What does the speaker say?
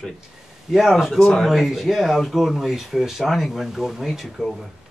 Yeah, I was Gordon Lee's. Yeah, I was Gordon Lee's first signing when Gordon Lee took over.